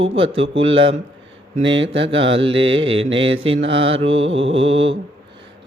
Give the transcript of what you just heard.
బతుకుల నేతగాళ్ళే నేసినారు.